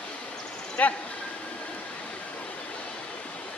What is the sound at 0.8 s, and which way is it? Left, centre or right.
Speech, left.